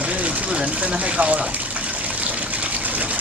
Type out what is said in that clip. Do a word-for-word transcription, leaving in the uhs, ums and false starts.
这是不是人真的太高了？